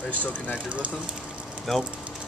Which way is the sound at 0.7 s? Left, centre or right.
Right.